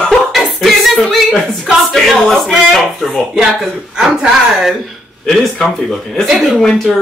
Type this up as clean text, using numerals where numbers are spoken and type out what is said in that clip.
It's scandalously comfortable. Scandalously comfortable. Yeah, because I'm tired. It is comfy looking. It's a good winter.